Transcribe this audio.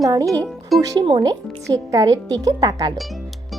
দাঁড়িয়ে খুশি মনে চেকারের দিকে তাকালো।